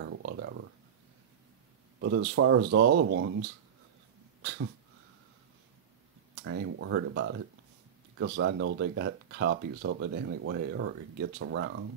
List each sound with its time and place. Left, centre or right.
0.0 s a sound: right
2.0 s speech: right
4.4 s dog: right
6.4 s speech: right